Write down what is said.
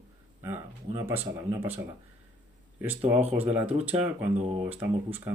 Nada, una pasada, una pasada. Esto a ojos de la trucha, cuando estamos buscando.